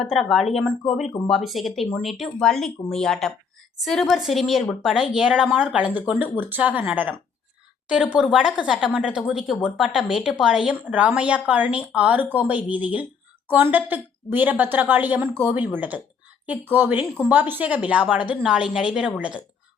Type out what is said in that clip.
காளியம்மன் கோவில் கும்பாபிஷேகத்தை முன்னிட்டு வள்ளி கும்மியாட்டம். சிறுவர் சிறுமியர் உட்பட ஏராளமானோர் கலந்து கொண்டு உற்சாக நடனம். திருப்பூர் வடக்கு சட்டமன்ற தொகுதிக்கு உட்பட்ட மேட்டுப்பாளையம் ராமையா காலனி ஆறுகோம்பை வீதியில் கொண்டத்து வீரபத்ரகாளியம்மன் கோவில் உள்ளது. இக்கோவிலின் கும்பாபிஷேக விழாவானது நாளை நடைபெற உள்ளது.